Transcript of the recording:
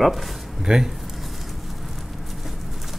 Up. Okay.